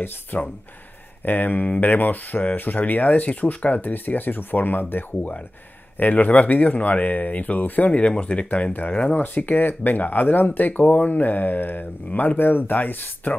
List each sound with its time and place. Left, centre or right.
0.3 s speech: left